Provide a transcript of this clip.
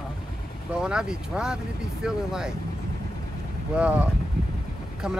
But when I be driving, it be feeling like, well, coming